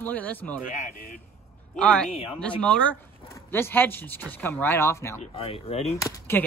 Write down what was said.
Look at this motor. Yeah, dude. What do you mean? I'm like This motor, this head should just come right off now. All right, ready? Kick it.